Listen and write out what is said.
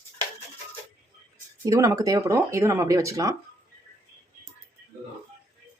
இதுவும் நமக்கு தேவைப்படும். இதுவும் நம்ம அப்படியே வச்சுக்கலாம்.